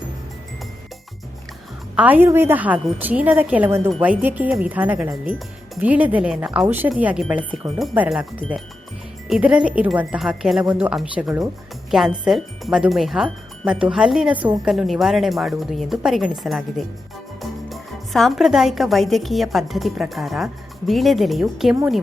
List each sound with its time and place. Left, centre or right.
2.0 s a woman's voice: centre